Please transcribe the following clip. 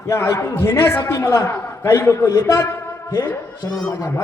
या ऐकून घेण्यासाठी मला काही लोक येतात. हे सर्व माझ्या.